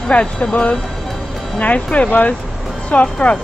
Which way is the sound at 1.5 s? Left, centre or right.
Left.